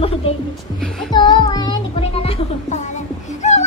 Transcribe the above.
Baby. Ito, ay, hindi ko rin alam ang pangalan.